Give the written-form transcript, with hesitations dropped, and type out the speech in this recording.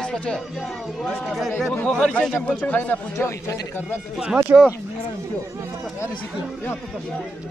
Macho.